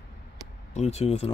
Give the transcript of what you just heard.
Bluetooth and